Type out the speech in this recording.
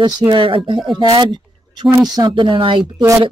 This here, it had 20 something, and I added